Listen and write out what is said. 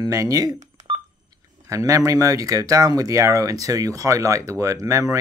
Menu and memory mode, you go down with the arrow until you highlight the word memory.